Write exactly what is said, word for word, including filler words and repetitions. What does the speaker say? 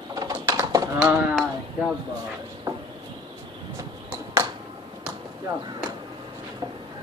हाँ, शाबाश शाबाश।